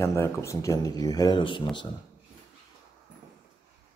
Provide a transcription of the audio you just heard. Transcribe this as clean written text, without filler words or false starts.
Kendi ayakkabısını kendi giyiyor. Helal olsun lan sana.